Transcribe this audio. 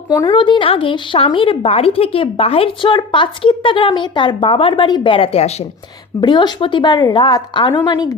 15 দিন আগে স্বামীর বাড়ি থেকে বাহেরচর পাঁচকিত্তা গ্রামে তার বাবার বাড়ি বেড়াতে আসেন। বৃহস্পতিবার রাত আনুমানিক